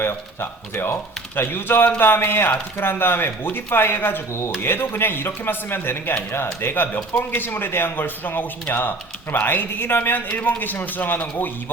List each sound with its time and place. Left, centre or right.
0.0 s speech: left